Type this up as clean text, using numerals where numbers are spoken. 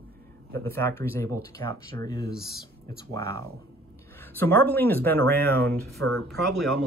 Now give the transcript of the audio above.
that the factory is able to capture is, it's wow. So Marbleene has been around for probably